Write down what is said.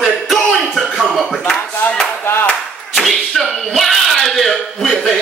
They're going to come up against. My God, my God. Teach them why they're where they